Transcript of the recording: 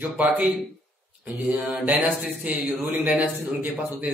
जो बाकी डायनास्टीज थे, रूलिंग डायनास्टीज, उनके पास उतने।